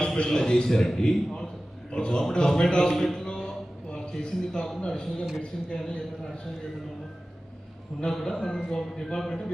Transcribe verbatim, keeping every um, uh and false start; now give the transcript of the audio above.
హాస్పిటల్లో చేశారండి. అవును sir. Government government హాస్పిటల్లో వాళ్ళు చేసింది కాకుండా అడిషనల్గా మెడిసిన్ కానీ ఏదైనా అడిషనల్గా ఏదైనా ఉన్నా- ఉన్నా కూడా మనం గవర్నమెంట్ డిపార్ట్మెంట్.